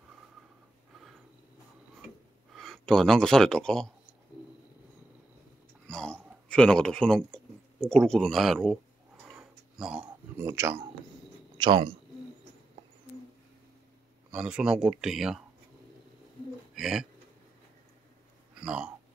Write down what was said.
だからなんかされたかなあ。そうやなかったらそんな怒ることないやろなあ、もーちゃん。ちゃうん。なんでそんな怒ってんや。え？なあ。